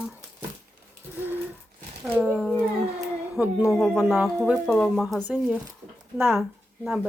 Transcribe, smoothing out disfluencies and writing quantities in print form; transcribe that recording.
Одного вона випала в магазині. На, бери.